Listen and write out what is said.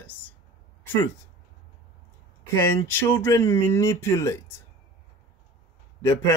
Truth. Can children manipulate their parents?